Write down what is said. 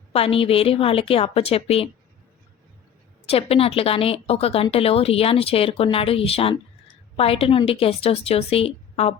పని వేరే వాళ్ళకి అప్పచెప్పి చెప్పినట్లుగానే ఒక గంటలో రియాను చేరుకున్నాడు ఇషాన్. బయట నుండి గెస్ట్ హౌస్ చూసి.